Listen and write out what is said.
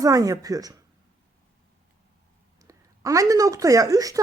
Yapıyorum. Aynı noktaya 3